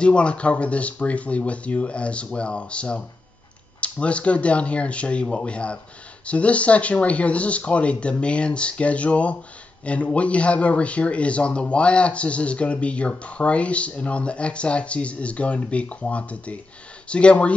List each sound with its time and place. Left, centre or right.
0.0 s speech: left